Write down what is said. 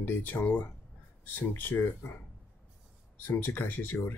འདི་བྱང་བུ་30་ཁ་ཤས་ཅིག་ཡོད་རེད།